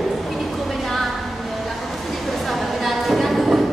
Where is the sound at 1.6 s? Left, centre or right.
Centre.